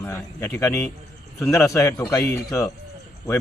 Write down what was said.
या ठिकाणी सुंदर असं हे टोकाईचं.